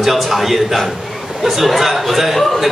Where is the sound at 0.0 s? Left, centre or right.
Centre.